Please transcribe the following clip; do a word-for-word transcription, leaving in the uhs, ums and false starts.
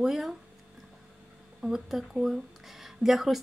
Вот такое. Для хрустящего.